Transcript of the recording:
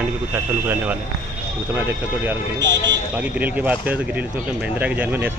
के कुछ ऐसा लुक रहने वाले हैं। तो मैं देख सकते हो DRL के लुक। बाकी ग्रिल की बात करें तो ग्रिल इसमें अपने महिंद्रा के जेन्युइन।